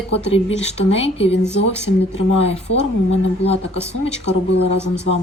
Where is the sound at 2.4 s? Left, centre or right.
Centre.